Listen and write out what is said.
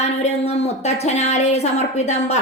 ഒരുങ്ങും മുത്തച്ഛനാലേ സമർപ്പിതം.